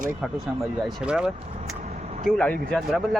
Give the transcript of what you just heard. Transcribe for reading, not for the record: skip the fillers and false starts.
ભાઈ ખાટુ શ્યામ બાજુ જાય છે, બરાબર. કેવું લાગ્યું ગુજરાત, બરાબર?